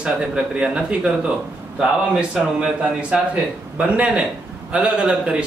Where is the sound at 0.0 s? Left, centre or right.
Centre.